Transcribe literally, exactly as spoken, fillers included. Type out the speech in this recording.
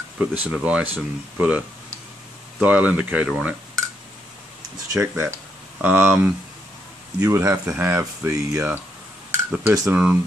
Put this in a vise and put a dial indicator on it to check that. Um, you would have to have the uh, the piston.